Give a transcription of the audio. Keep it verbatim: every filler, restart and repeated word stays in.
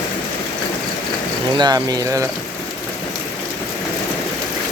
ไม่น่ามีแล้วล่ะ